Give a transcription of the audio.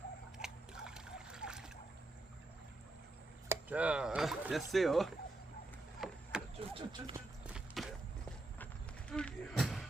자, 됐어요.